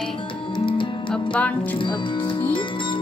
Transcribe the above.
A bunch of key.